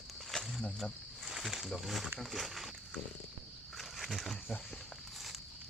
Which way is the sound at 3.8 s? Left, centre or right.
Centre.